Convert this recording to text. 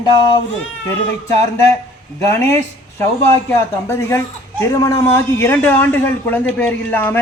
இரண்டாவது தெருவை சார்ந்த கணேஷ் சௌபாக்கியா தம்பதிகள் திருமணமாகி 2 ஆண்டுகள் குழந்தை பேர் இல்லாம.